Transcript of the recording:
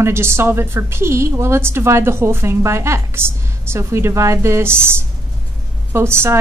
To just solve it for p, well, let's divide the whole thing by x. So if we divide this both sides